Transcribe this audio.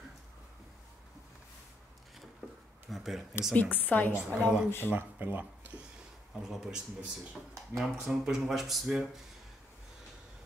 Não, pera, essa não. Pixels, olha a luz. Pera lá, pera lá. Vamos lá pôr isto como deve ser. Não, porque senão depois não vais perceber.